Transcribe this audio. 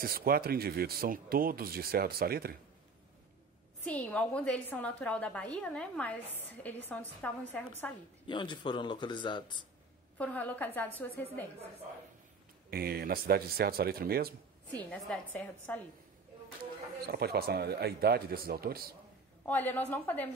Esses quatro indivíduos são todos de Serra do Salitre? Sim, alguns deles são natural da Bahia, né? Mas eles estavam em Serra do Salitre. E onde foram localizados? Foram localizados em suas residências. Na cidade de Serra do Salitre mesmo? Sim, na cidade de Serra do Salitre. A senhora pode passar a idade desses autores? Olha, nós não podemos